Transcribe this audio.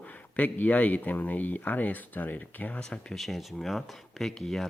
100 이하이기 때문에 이 아래의 숫자를 이렇게 화살 표시해주면 100 이하.